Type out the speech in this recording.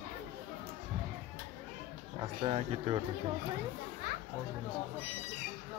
Asta ketaverdim.